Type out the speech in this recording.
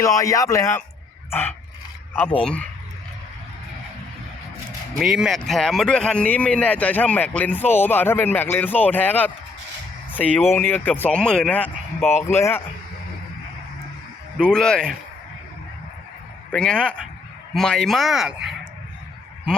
รอยยับเลยครับ ครับผม มีแม็กแถมมาด้วยคันนี้ไม่แน่ใจใช่แม็กเลนโซ่เปล่าถ้าเป็นแม็กเลนโซ่แท้ก็ สี่วงนี้ก็เกือบ20,000นะฮะ บอกเลยฮะ ดูเลย เป็นไงฮะ ใหม่มาก